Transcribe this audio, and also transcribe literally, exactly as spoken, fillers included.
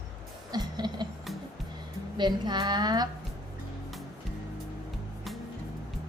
เดินครับ